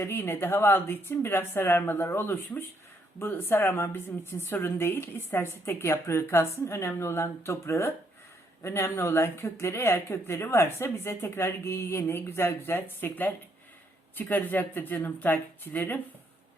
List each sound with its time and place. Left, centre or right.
0.0 s a woman's voice: left